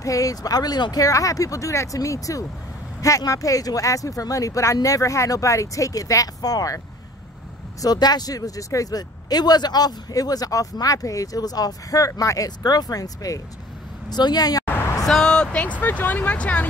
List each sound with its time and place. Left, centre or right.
0.0 s speech: left
1.0 s speech: left
7.8 s speech: left
14.0 s speech: left
15.0 s speech: centre